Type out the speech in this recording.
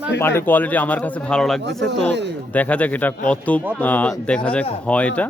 পাটের কোয়ালিটি আমার কাছে ভালো লাগতেছে। তো দেখা যাক এটা কত, দেখা যাক হয় এটা।